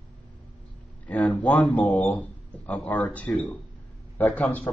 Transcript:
and 1 mole of R2. That comes from